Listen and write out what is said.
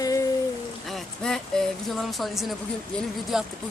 Evet ve videolarımız falan izleniyor. Bugün yeni bir video attık.